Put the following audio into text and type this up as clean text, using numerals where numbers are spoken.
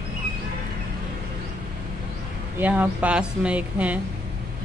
यहाँ पास में एक है।